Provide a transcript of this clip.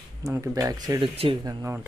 మనకి back side వచ్చి ఈ విధంగా ఉంటుంది.